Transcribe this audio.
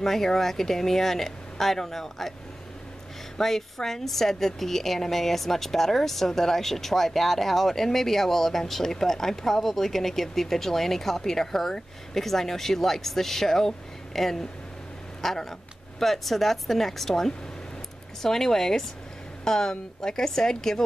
My Hero Academia, and I don't know. My friend said that the anime is much better, so that I should try that out, and maybe I will eventually, but I'm probably going to give the Vigilante copy to her because I know she likes the show, and I don't know. But, so that's the next one. So anyways, like I said,